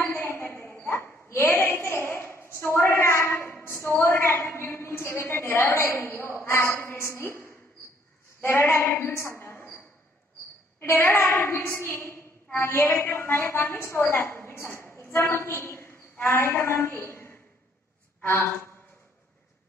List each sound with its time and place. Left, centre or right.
0.0 s a sound: left
0.8 s a woman's voice: left
10.8 s a woman's voice: left